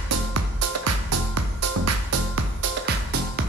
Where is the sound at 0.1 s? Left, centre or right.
Right.